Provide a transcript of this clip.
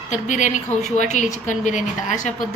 तर बिर्याणी खाऊशी वाटली, चिकन बिर्याणी, तर अशा पद्धती.